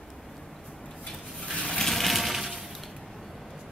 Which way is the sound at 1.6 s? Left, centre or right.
Centre.